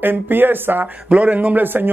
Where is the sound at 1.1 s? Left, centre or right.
Right.